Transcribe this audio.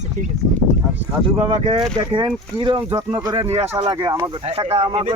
আর সাধু বাবাকে দেখেন কিরম যত্ন করে নিয়ে আসা লাগে আমাকে টাকা আমাকে।